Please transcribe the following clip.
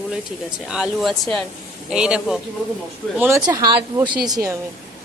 ওগুলোই ঠিক আছে। আলু আছে, আর এই দেখো মনে হচ্ছে হাট বসিয়েছি আমি।